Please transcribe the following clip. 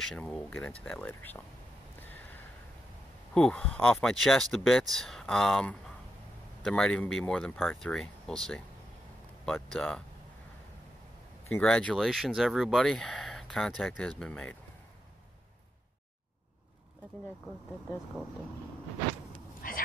And we'll get into that later. So, whew, off my chest a bit. There might even be more than part 3. We'll see. But congratulations, everybody. Contact has been made. I think that does go up there.